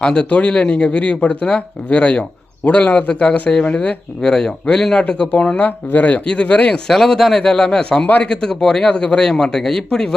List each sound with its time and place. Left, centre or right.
0.0 s a man's voice: left
6.8 s speech: centre